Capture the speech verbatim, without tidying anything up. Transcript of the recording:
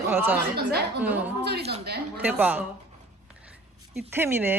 맞아. 던데? 어, 너무 품절이던데. 대박. 이템이네.